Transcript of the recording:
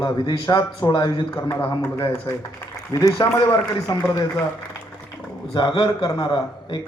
विदेशात सोहळा आयोजित करणारा हा मुलगा आहे साहेब. विदेशामध्ये वारकरी संप्रदायाचा जागर करणारा एक.